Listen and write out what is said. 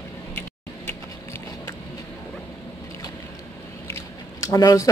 I know it's